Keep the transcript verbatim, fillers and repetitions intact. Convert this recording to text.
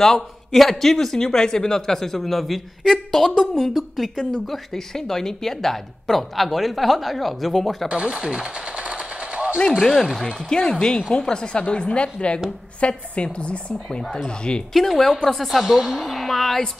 E ative o sininho para receber notificações sobre o novo vídeo. E todo mundo clica no gostei sem dó e nem piedade. Pronto, agora ele vai rodar jogos, eu vou mostrar para vocês. Lembrando, gente, que ele vem com o processador Snapdragon setecentos e cinquenta G, que não é o processador mais